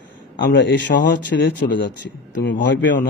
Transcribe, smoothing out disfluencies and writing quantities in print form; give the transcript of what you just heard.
আমরা এই শহর ছেড়ে চলে যাচ্ছি, তুমি ভয় পেও না।